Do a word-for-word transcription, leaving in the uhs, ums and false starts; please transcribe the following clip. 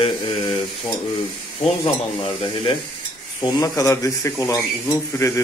E, son, e, son zamanlarda hele sonuna kadar destek olan, uzun süredir.